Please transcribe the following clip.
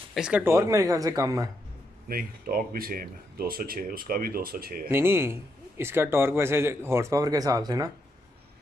इसका टॉर्क मेरे ख्याल से कम है। नहीं, टॉर्क भी सेम है, 206, उसका भी 206 है। नहीं, इसका टॉर्क वैसे हॉर्स पावर के हिसाब से ना।